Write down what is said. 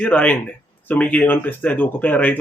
రాయండి. సో మీకు ఏమనిపిస్తే అది ఒక పేర అయితే.